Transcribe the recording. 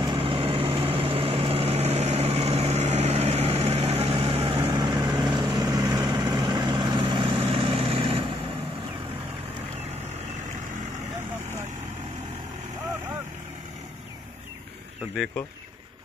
तो देखो।